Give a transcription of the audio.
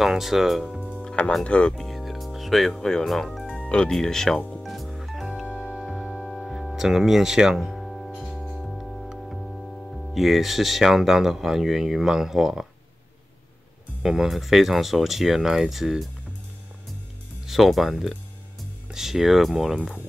上色还蛮特别的，所以会有那种2D 的效果。整个面相也是相当的还原于漫画，我们非常熟悉的那一只兽版的邪恶魔人普。